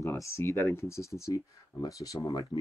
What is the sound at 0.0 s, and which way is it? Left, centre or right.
Speech, left.